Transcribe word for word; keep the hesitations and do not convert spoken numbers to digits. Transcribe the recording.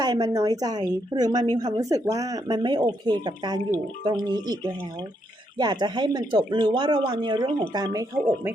ใจมันน้อยใจ หรือมันมีความรู้สึกว่ามันไม่โอเคกับการอยู่ตรงนี้อีกแล้ว อยากจะให้มันจบหรือว่าระวังในเรื่องของการไม่เข้าอกไม่